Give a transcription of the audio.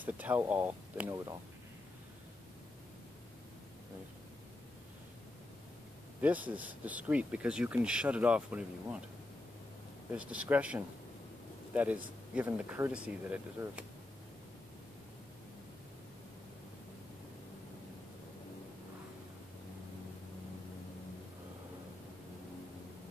The tell-all, the know-it-all. Right? This is discreet because you can shut it off whenever you want. There's discretion that is given the courtesy that it deserves.